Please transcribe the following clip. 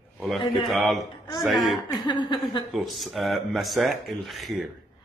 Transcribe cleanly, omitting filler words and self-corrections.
Hola, ¿qué tal? ازيك؟ مساء الخير.